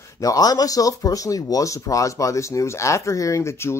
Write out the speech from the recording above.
Now, I myself personally was surprised by this news after hearing that Julie